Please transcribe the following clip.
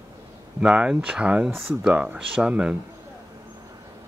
南禅寺的山门。